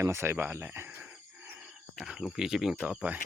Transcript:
มาใส่บาตรแหละ หลวงพี่จะวิ่งต่อไป